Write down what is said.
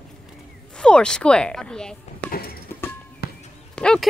Foursquare. Okay.